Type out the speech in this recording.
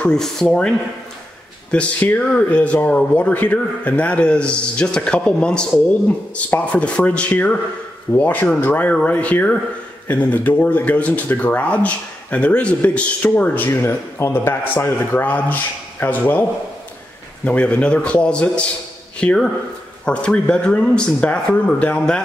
Proof flooring. This here is our water heater, and that is just a couple months old. Spot for the fridge here, washer and dryer right here, and then the door that goes into the garage. And there is a big storage unit on the back side of the garage as well. And then we have another closet here. Our three bedrooms and bathroom are down that